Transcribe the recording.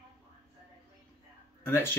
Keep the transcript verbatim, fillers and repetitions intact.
And that's